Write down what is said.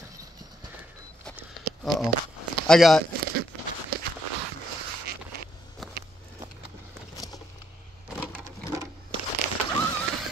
Uh-oh. I got it.